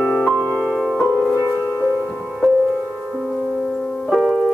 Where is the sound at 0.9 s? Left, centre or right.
Centre.